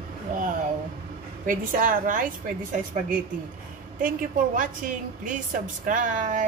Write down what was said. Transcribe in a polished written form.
Wow! Pwede sa rice, pwede sa spaghetti. Thank you for watching. Please subscribe.